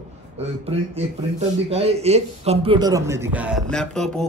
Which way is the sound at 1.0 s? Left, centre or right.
Centre.